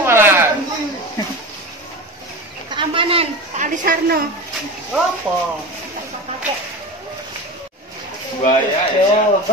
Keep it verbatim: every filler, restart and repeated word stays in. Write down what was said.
Malah. Keamanan Pak Ali Sarno. Apa? Buaya ya.